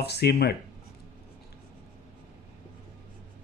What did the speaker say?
Cement.